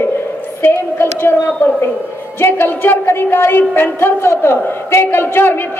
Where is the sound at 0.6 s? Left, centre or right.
Left.